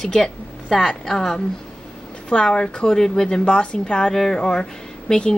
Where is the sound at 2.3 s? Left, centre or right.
Centre.